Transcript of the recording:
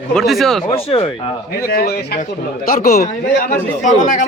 Vote দিছো? অবশ্যই। তর্ক।